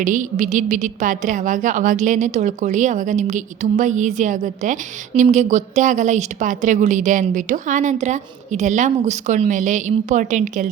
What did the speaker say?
ಬಿದ್ದಿದ್ದು ಬಿದ್ದಿದ್ದ ಪಾತ್ರೆ ಅವಾಗಲೇ ತೊಳ್ಕೊಳ್ಳಿ. ಆವಾಗ ನಿಮಗೆ ತುಂಬ ಈಸಿ ಆಗುತ್ತೆ, ನಿಮಗೆ ಗೊತ್ತೇ ಆಗಲ್ಲ ಇಷ್ಟು ಪಾತ್ರೆಗಳಿದೆ ಅಂದ್ಬಿಟ್ಟು. ಆನಂತರ ಇದೆಲ್ಲ ಮುಗಿಸ್ಕೊಂಡ್ಮೇಲೆ ಇಂಪಾರ್ಟೆಂಟ್ ಕೆಲಸ.